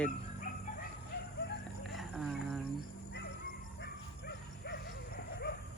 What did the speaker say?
Ayan.